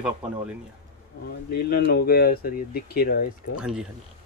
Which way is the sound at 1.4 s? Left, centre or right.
Left.